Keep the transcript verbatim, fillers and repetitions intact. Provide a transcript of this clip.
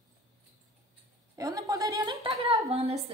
Eu não poderia nem estar gravando esse,